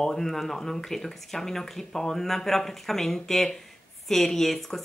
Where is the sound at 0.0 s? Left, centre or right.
Centre.